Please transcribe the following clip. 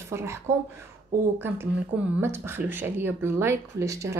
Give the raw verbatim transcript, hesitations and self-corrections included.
تفرحكم، وكنطلب منكم ما تبخلوش عليا بال like والاشتراك.